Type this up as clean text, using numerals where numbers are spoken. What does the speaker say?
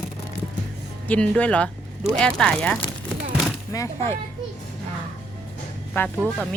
กินด้วยเหรอ ดูแอตายะ แม่ใช่ ปลาทูกับมี